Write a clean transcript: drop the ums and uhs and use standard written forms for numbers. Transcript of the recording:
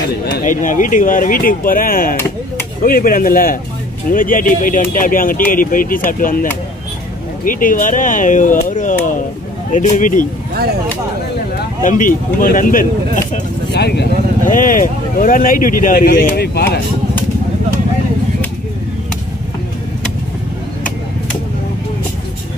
Night நான் வீட்டுக்கு போகிறேன். கோயிலுக்கு போயிட்டு வந்தேன்ல, உங்களை ஜிஆர்டி போயிட்டு வந்துட்டு அப்படியே அங்கே டீ கடி போயிட்டு டீ சாப்பிட்டு வந்தேன். வீட்டுக்கு வரேன், அவரும் ரெண்டு பேரும் மீட்டிங். தம்பி உங்க நண்பர். ஒரு நாள் நைட் டியூட்டிடா அவருக்கு.